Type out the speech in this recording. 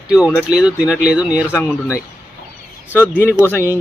ఉండట్లేదు, తినట్లేదు, నీరసంగా ఉంటున్నాయి. సో దీనికోసం ఏం